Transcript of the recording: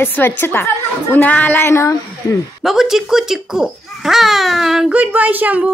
स्वच्छता, उन्हाळा आलाय ना. बाबू, चिक्कू चिक्कू. हा, गुड बॉय शंभू.